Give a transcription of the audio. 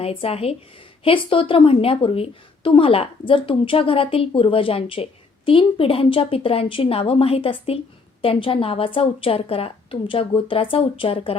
म्हणायचं आहे. हे स्तोत्र म्हणण्यापूर्वी तुम्हाला जर तुमच्या घरातील पूर्वजांचे 3 पिढ्यांच्या पितरांची नावं माहीत असतील, त्यांच्या नावाचा उच्चार करा, तुमच्या गोत्राचा उच्चार करा.